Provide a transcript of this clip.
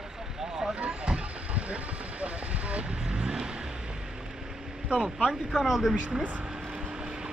Tamam. Hangi kanal demiştiniz?